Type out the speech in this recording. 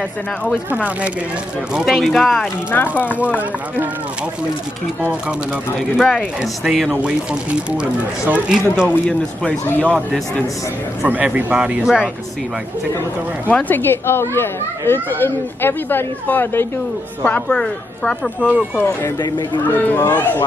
And I always come out negative. Yeah, Thank God. Knock on wood. Knock on wood. Hopefully we can keep on coming up negative. Right. And staying away from people. And so even though we in this place, we are distanced from everybody, as y'all can see. Like, take a look around. Once again, oh yeah, it's in everybody's far. They do proper protocol. And they make you wear gloves.